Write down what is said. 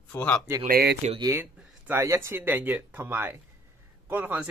符合盈利嘅條件，就係1000訂閱同埋觀看。